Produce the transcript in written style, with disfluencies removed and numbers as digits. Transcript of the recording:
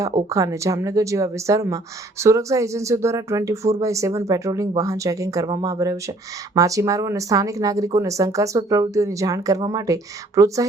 ઓખા અને જામનગર જેવા વિસ્તારોમાં સુરક્ષા એજન્સીઓ દ્વારા 24/7 પેટ્રોલિંગ, વાહન ચેકિંગ કરવામાં આવી રહ્યું છે. માછીમારો અને સ્થાનિક નાગરિકોને શંકાસ્પદ પ્રવૃત્તિઓની જાણ કરવા માટે પ્રોત્સાહિત.